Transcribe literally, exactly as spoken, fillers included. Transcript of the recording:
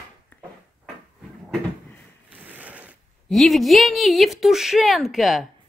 Евгений Евтушенко.